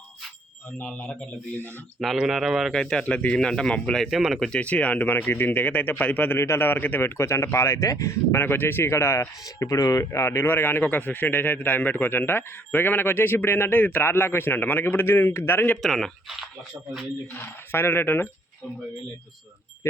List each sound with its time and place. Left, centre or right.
0.8 s speech: centre
2.1 s speech: centre
2.7 s speech: centre
4.4 s speech: centre
15.8 s speech: centre
17.3 s speech: left